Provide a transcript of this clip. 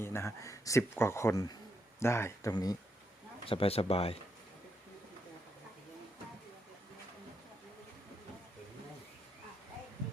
นะฮะ10 กว่าคน ได้ตรงนี้ สบายๆ